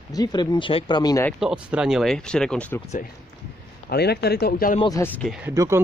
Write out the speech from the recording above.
Dřív rybníček, pramínek, to odstranili při rekonstrukci. Ale jinak tady to udělali moc hezky. Dokonce.